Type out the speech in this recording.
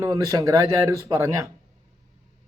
എന്ന് ശങ്കരാചാര്യർ പറഞ്ഞ.